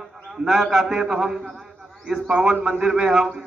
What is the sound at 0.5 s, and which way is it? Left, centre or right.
Speech, centre.